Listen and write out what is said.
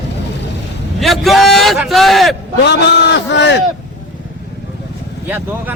एकच साहेब. बाबासाहेब. या दोघांना.